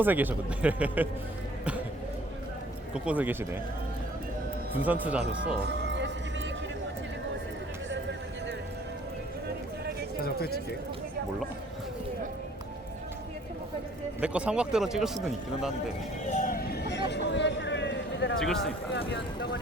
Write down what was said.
곳에 계셔 근데. 곳곳에 계시네. 분산 투자하셨어. 사진 어떻게 찍게? 몰라? 내 거 삼각대로 찍을 수는 있기는 한데. 찍을 수 있다.